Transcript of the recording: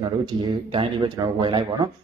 တော်တို့ဒီတိုင်းလေးပဲကျွန်တော်ဝယ်လိုက်ပေါ့နော်။